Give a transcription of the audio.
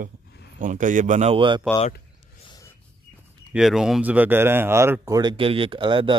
उनका ये बना हुआ है पार्ट। ये रूम्स वगैरह हैं, हर घोड़े के लिए एक अलहदा।